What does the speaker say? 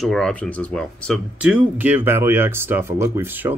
Options as well. So do give BattleYak's stuff a look. We've shown